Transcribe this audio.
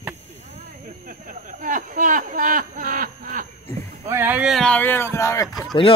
Oye, ahí viene Javier otra vez. Coño.